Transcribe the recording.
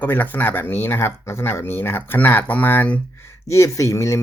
ก็เป็นลักษณะแบบนี้นะครับ ลักษณะแบบนี้นะครับ ขนาดประมาณ 24มิลลิ